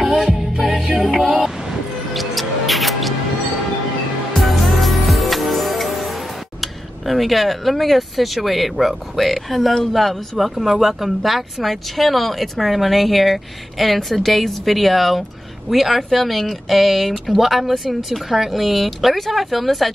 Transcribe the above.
Let me get situated real quick. Hello loves, welcome or welcome back to my channel. It's Miranda Monet here, and in today's video we are filming a what I'm listening to currently. Every time I film this, I